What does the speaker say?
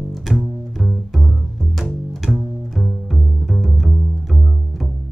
(no speech)